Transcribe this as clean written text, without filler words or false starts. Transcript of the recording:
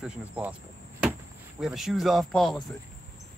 Fishing as possible. We have a shoes off policy.